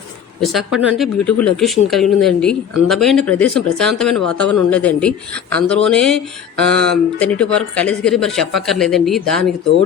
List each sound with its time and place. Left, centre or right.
0.4 s speech: centre